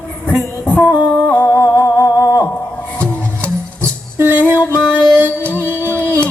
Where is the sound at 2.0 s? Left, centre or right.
Left.